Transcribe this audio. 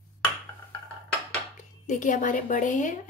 देखिए हमारे बड़े हैं।